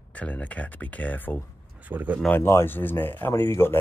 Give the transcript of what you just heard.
Telling a cat to be careful. That's what I've got 9 lives, isn't it? How many have you got left?